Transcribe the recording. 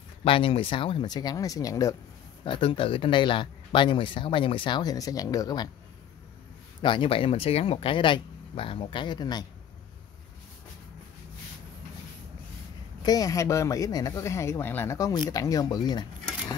3 x 16 thì mình sẽ gắn nó sẽ nhận được. Rồi tương tự trên đây là 3 x 16, 3 x 16 thì nó sẽ nhận được các bạn. Rồi như vậy thì mình sẽ gắn một cái ở đây và một cái ở trên này. Cái Hyper MX này nó có cái hay các bạn là nó có nguyên cái tảng nhôm bự như nè.